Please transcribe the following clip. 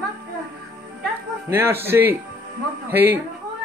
Now she, he.